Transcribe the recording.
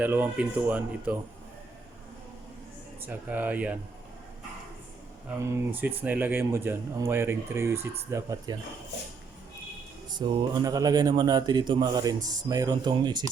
Dalawang pintuan ito. Saka yan. Ang switch na ilagay mo dyan, ang wiring 3 switch dapat yan. So, ang nakalagay naman natin dito, mga karins, mayroon tong exit.